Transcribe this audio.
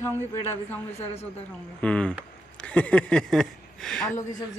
खाऊंगी, पेड़ा भी खाऊंगी, सारा सौदा खाऊंगी। आलू की सब्जी।